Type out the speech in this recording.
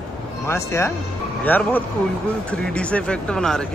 मस्त यार यार, बहुत cool cool 3D से इफेक्ट बना रखे।